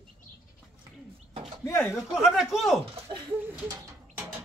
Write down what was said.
بیای کو خبره کو.